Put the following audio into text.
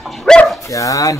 Yan.